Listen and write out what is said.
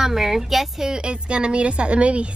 Guess who is going to meet us at the movies?